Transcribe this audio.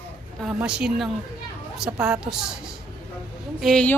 Machine ng sapatos. Eh, yung